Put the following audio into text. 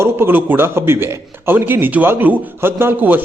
ಆರೋಪಗಳು ಕೂಡ ಹಬ್ಬಿವೆ. ಅವನಿಗೆ ನಿಜವಾಗ್ಲೂ 14 ವರ್ಷ.